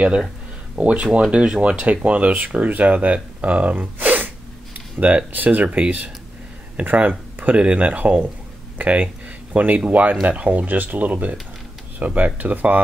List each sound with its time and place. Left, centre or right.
0.7 s speech: right
7.5 s speech: right